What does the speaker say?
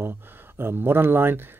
modern line.